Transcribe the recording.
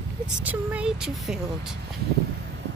It's tomato field.